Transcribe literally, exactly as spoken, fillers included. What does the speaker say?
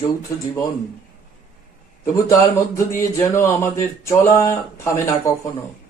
যৌথ জীবন, তবু তার মধ্য দিয়ে যেন আমাদের চলা থামে না কখনো।